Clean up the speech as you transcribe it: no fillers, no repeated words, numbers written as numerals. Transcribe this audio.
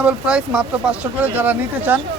Price মাত্র 500 করে। যারা নিতে চান।